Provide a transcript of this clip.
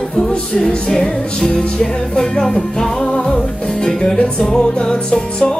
不时间，世界纷扰动荡，每个人走得匆匆。